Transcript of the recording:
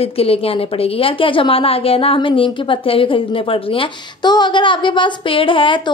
खरीद के लेके आने पड़ेगी। यार क्या जमाना आ गया है ना, हमें नीम की पत्तियां भी खरीदने पड़ रही हैं। तो अगर आपके पास पेड़ है तो।